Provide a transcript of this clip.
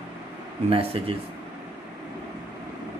Messages.